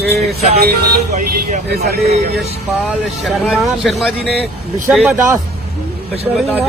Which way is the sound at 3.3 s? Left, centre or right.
Centre.